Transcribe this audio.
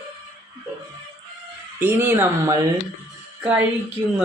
ഇനി നമ്മൾ കഴിക്കുന്ന.